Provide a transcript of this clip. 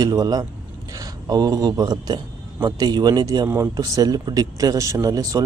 ಇಲ್ವಲ್ಲ, ಅವ್ರಿಗೂ ಬರುತ್ತೆ. ಮತ್ತು ಯುವನಿಧಿ ಅಮೌಂಟು ಸೆಲ್ಫ್ ಡಿಕ್ಲರೇಷನಲ್ಲಿ ಸ್ವಲ್ಪ.